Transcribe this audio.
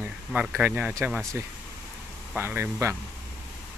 Marganya aja masih Palembang.